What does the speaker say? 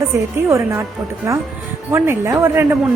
சேர்த்து ஒரு நாட் போட்டுக்கலாம். ஒன்றும் இல்லை, ஒரு 2-3.